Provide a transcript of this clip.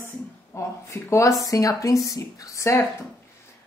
Assim, ó, ficou assim a princípio, certo?